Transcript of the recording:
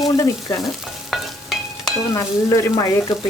നിൽക്കുകയാണ്. അപ്പോൾ നല്ലൊരു മഴയൊക്കെ.